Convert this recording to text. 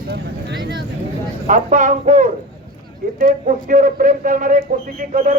आप्पा अंकुर इथे कुस्तीवर प्रेम करणारे, कुस्तीची कदर.